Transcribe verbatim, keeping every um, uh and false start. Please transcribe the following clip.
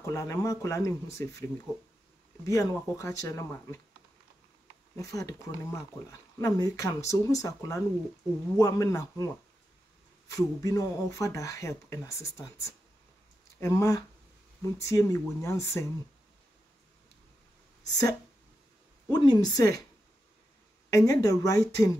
Akwadaa no, ɛma akwadaa no nhu sɛ firi mi hɔ. Bia na wakɔka kyerɛ ne maame. Na fa ade korɔ no ma akwadaa no. Na meka no sɛ wohu sɛ akwadaa no wɔ owu amena ho a, firi obi na ɔfa that help and assistant. Ɛma montie mi wɔ nyansa mu. Sɛ wonim sɛ ɛnyɛ the right thing.